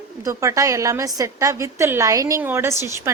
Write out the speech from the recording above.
துப்பட்டா எல்லாமே செட்டாக with லைனிங்கோட stitch.